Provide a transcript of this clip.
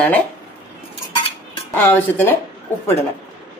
ആവശ്യത്തിന് ഉപ്പിടണം.